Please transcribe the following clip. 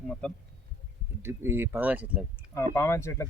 మొత్తం. డ్రిప్ ఈ పామాయిల్ చెట్లకు. పామాయిల్ చెట్లకు.